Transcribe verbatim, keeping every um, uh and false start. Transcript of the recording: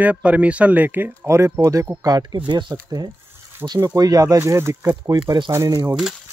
Permission लेके और ये पौधे को काट के बेच सकते हैं, उसमें कोई ज़्यादा जो है दिक्कत, कोई परेशानी नहीं होगी।